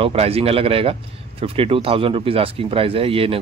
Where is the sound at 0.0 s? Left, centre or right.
Right.